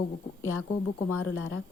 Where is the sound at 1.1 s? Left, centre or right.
Left.